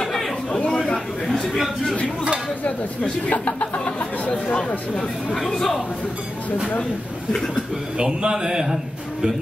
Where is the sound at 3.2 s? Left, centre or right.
Left.